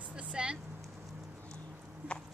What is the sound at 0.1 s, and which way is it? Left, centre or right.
Vehicle, centre.